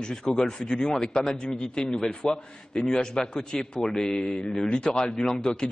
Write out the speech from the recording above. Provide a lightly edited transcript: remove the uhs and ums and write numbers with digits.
Jusqu'au golfe du Lion, avec pas mal d'humidité une nouvelle fois, des nuages bas côtiers pour le littoral du Languedoc et